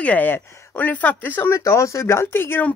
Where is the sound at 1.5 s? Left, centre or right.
Left.